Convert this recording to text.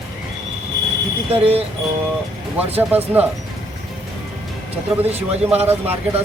कितीतरी वर्षापासनं छत्रपती शिवाजी महाराज मार्केट.